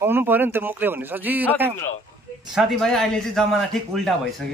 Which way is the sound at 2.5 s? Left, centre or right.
Centre.